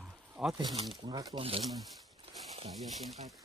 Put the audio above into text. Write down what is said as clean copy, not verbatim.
Ob teg kuv nqa tua ntawd mas, tsam yog kuv nqa.